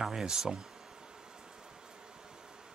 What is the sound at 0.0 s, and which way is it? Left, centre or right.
Speech, centre.